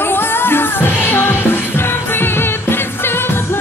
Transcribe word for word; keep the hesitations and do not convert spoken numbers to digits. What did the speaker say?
You say I'm sorry, but it's too.